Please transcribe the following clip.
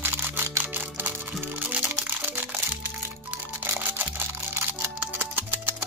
(no speech)